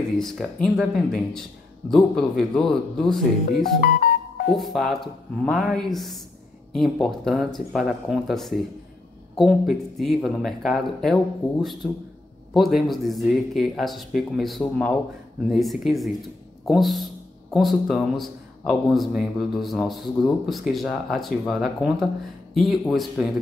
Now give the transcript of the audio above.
Característica independente do provedor do serviço, o fato mais importante para a conta ser competitiva no mercado é o custo. Podemos dizer que a XP começou mal nesse quesito. Consultamos alguns membros dos nossos grupos que já ativaram a conta e o Splendid.